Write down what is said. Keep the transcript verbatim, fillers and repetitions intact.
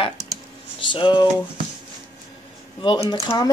So, vote in the comments.